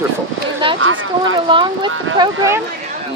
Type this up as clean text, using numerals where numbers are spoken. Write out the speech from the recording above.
You're not just going along with the program?